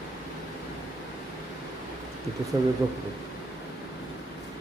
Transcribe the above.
इथे सगळे झोपले.